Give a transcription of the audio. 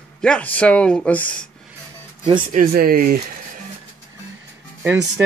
Yeah, so this is a instant.